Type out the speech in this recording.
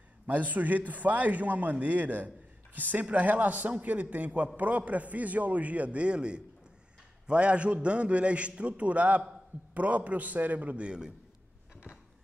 Mas o sujeito faz de uma maneira que sempre a relação que ele tem com a própria fisiologia dele vai ajudando ele a estruturar o próprio cérebro dele.